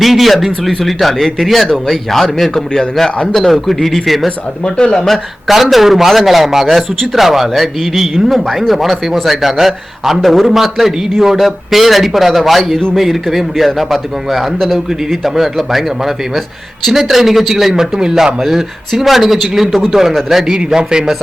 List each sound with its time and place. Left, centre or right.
0.0 s a man's voice: centre
4.6 s speech: left
4.9 s speech: centre
5.7 s a man's voice: centre
20.5 s a man's voice: centre